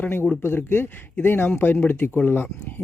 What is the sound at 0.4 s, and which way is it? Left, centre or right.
Speech, left.